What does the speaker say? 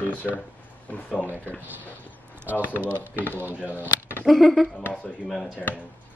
Producer. I'm a filmmaker. I also love people in general. I'm also a humanitarian.